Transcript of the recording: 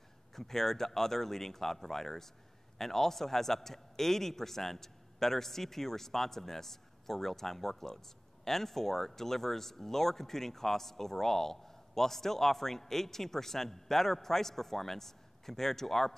compared to other leading cloud providers, and also has up to 80% better CPU responsiveness for real-time workloads. N4 delivers lower computing costs overall, while still offering 18% better price performance compared to our